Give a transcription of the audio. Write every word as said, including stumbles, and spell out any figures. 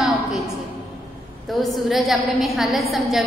ઉગે છે. તો સૂરજ આપણે મેં હાલ જ સમજાવ્યું.